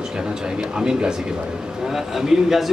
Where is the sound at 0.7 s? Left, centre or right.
Centre.